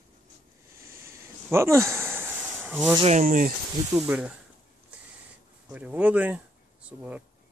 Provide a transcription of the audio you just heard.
Ладно, уважаемые ютуберы, фареводы, Subaru.